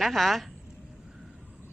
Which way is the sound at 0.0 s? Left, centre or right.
Centre.